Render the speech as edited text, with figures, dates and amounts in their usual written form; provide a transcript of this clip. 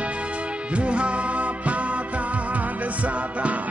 Druhá, pátá, desátá.